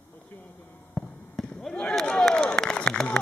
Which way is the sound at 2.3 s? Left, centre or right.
Centre.